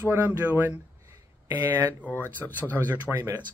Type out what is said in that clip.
What I'm doing, and or sometimes they're 20 minutes.